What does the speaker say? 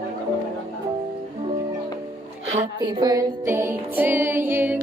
Happy birthday to you.